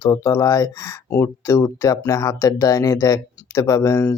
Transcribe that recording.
দোতলায় উঠতে উঠতে আপনি হাতের ডাইনে দেখতে পাবেন।